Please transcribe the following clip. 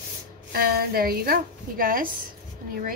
And there you go, you guys. Let me erase.